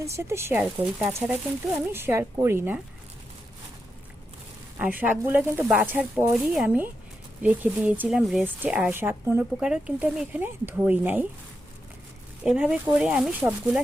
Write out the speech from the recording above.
সাথে শেয়ার করি, তাছাড়া কিন্তু আমি শেয়ার করি না। আর শাকগুলো কিন্তু বাছার পরই আমি রেখে দিয়েছিলাম রেস্টে। আর শাক কোনো প্রকারও কিন্তু আমি এখানে ধুই নাই। এভাবে করে আমি সবগুলা